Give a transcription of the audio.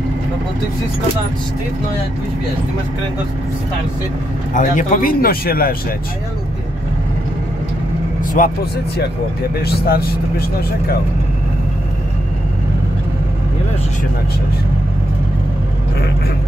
No bo ty wszystko na sztywno jakbyś, wiesz, ty masz kręgosłup starszy. Ja Ale nie powinno to lubię. się leżeć. A ja lubię. Zła pozycja, chłopie. Będziesz starszy, to byś narzekał. Nie leży się na krześle.